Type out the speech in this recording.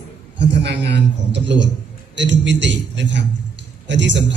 พัฒนางานของตำรวจได้ทุกมิตินะครับ และที่สำคัญ